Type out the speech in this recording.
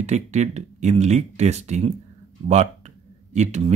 Detected in leak testing, but it